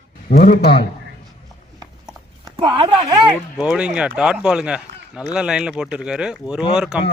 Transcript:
ஒரு பால். Good பவுலிங்க, dot பாலுங்க. நல்ல லைனில் போட்டிருக்காரு. ஒரு ஓவர்.